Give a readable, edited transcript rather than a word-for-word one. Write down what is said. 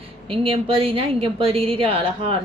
இங்கே 30 டிகிரினா இங்கே 30 டிகிரி அழகாக.